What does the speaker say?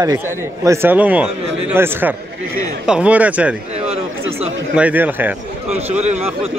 عليك، الله يسهل الأمور، الله يسخر. اخبارات هذه؟ ايوا الوقت صافي. الله يدير الخير. مشغولين مع خوتنا.